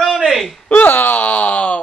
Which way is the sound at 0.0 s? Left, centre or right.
Centre.